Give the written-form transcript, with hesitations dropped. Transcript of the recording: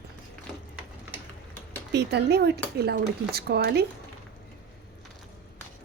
పీతల్ని ఇలా ఉడికించుకోవాలి.